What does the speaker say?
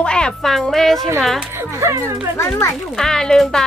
แอบฟังแม่ใช่ไหม มันเหมือนถุง ลืมตา